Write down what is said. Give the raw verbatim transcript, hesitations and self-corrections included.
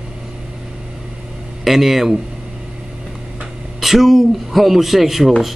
And then two homosexuals.